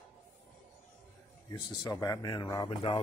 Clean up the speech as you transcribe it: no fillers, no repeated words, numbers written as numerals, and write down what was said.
Used to sell Batman and Robin dolls.